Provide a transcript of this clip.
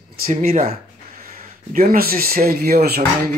Sí, mira, yo no sé si hay Dios o no hay.